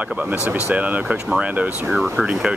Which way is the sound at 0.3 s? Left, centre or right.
Right.